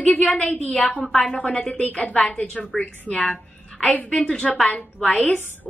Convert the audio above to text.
To give you an idea kung paano ko nati-take advantage ng perks niya, I've been to Japan twice.